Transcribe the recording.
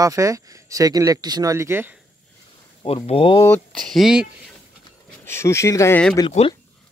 है second electrician वाली के, और बहुत ही सुशील गाय हैं बिल्कुल।